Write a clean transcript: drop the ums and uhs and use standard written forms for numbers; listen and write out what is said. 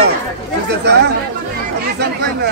Singkasa, apni khan kaina.